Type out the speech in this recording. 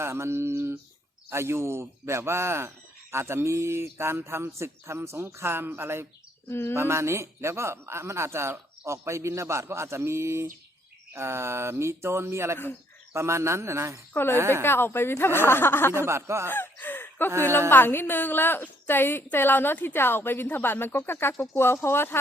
มันอยู่แบบว่าอาจจะมีการทำศึกทำสงครามอะไร ประมาณนี้ แล้วก็มันอาจจะออกไปบิณฑบาตก็อาจจะมีโจรมีอะไรประมาณนั้นนะ ก็เลยไม่กล้าออกไปบิณฑบาต บิณฑบาตก็ ก็คือลำบากนิดนึงแล้วใจเราเนาะที่จะออกไปบิณฑบาตมันก็กล้ากลัวๆเพราะว่าถ้า